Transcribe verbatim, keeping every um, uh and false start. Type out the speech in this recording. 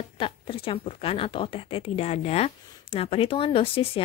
Tak tercampurkan atau O T T tidak ada. Nah, perhitungan dosis ya.